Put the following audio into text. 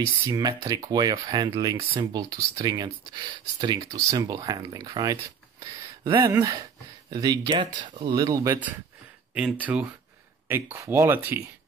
Asymmetric way of handling symbol to string and string to symbol handling, right? Then they get a little bit into equality.